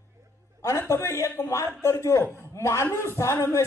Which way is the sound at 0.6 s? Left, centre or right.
Left.